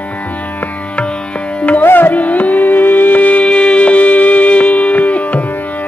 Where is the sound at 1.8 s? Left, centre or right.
Left.